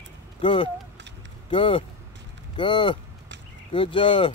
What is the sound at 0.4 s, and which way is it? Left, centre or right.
Speech, left.